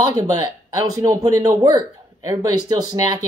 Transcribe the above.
Talking, but I don't see no one putting in no work. Everybody's still snacking.